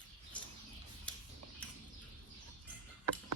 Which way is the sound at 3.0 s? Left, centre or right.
Right.